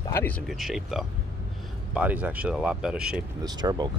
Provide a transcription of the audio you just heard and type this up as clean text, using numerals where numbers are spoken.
Body's in good shape though. Body's actually a lot better shape than this turbo.